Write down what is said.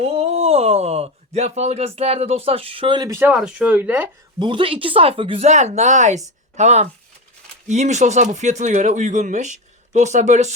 Oo! Diğer paralı gazetelerde dostlar şöyle bir şey var şöyle. Burada iki sayfa, güzel, nice. Tamam. İyiymiş dostlar, bu fiyatına göre uygunmuş. Dostlar böyle.